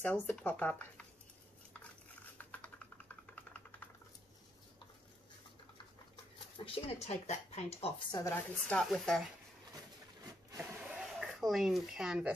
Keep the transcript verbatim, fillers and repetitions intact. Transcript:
Cells that pop up. I'm actually going to take that paint off so that I can start with a, a clean canvas.